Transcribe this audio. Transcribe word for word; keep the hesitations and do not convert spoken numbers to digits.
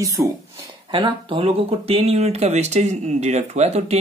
Issue है ना, तो हम लोगों को टेन यूनिट का वेस्टेज डिडक्ट हुआ है, तो टेन।